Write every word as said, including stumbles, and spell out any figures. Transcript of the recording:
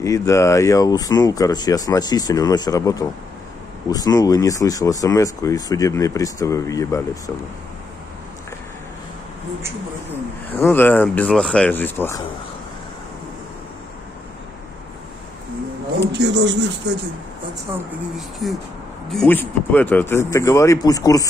И да, я уснул, короче, я с ночи сегодня ночь работал. Уснул и не слышал смс-ку, и судебные приставы въебали все. Ну, что, братан? Ну да, без лоха и жизнь плоха. Банки должны, кстати, пацан перевести. Пусть это, ты, ты говори, пусть курс.